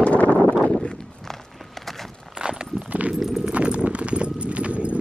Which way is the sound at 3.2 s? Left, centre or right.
Centre.